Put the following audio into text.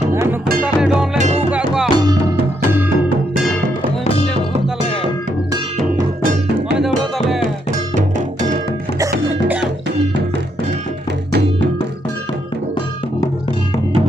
ᱱᱩᱠᱩ ᱛᱟᱞᱮ ᱰᱚᱱ ᱞᱮ ᱟᱹᱜᱩ ᱟᱠᱟᱫ ᱠᱚᱣᱟ᱾ ᱱᱩᱭ ᱢᱤᱫᱴᱮᱡ ᱵᱟᱹᱦᱩ ᱛᱟᱞᱮ᱾ ᱱᱚᱜᱼᱚᱭ ᱫᱟᱹᱣᱲᱟᱹ ᱛᱟᱞᱮ᱾